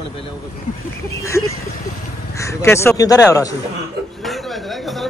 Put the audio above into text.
कैसे क्यों धरे हो राशि?